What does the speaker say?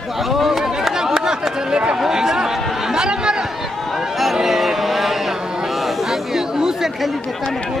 मारो मारो। अरे मुंह से खेली देता ना।